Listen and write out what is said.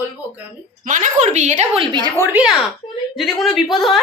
বলবো ওকে আমি? মানা করবি, এটা বলবি যে করবি না, যদি কোনো বিপদ হয়।